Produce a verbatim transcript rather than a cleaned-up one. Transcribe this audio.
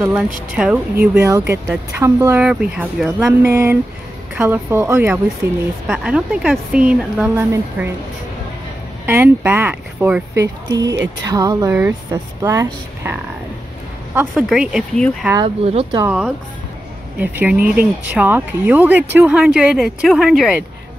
The lunch tote, you will get the tumbler. We have your lemon, colorful. Oh yeah, we've seen these, but I don't think I've seen the lemon print. And back for fifty dollars, the splash pad. Also great if you have little dogs. If you're needing chalk, you will get two hundred, two hundred.